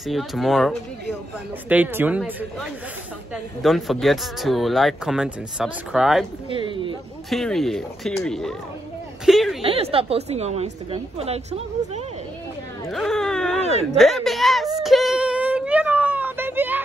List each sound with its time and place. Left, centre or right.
0.0 s speech: centre
6.5 s speech: centre
7.2 s speech: centre
9.6 s speech: centre
12.8 s speech: centre
14.8 s a sound: centre